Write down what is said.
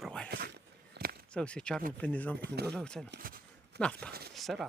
Провалюється. Це все чорне під низом, ну, це нафта, сира.